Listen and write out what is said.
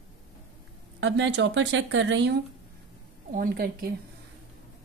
अब मैं chopper check कर रही हूँ ऑन करके।